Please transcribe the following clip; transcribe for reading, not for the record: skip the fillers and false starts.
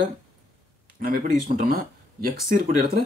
நம்ம எப்படி யூஸ் பண்ணுறோம்னா, எக்ஸ் இருக்கக்கூடிய இடத்துல.